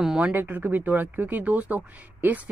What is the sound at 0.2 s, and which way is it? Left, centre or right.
Speech, right.